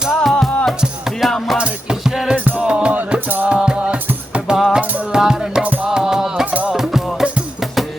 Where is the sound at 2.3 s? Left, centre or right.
Right.